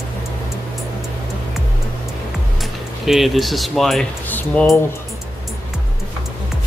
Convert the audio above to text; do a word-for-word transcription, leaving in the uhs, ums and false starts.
Okay, this is my small.